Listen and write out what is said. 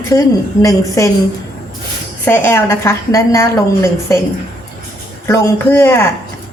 ขึ้น1เซน ไซส์ L นะคะ ด้านหน้าลง1เซน ลงเพื่อ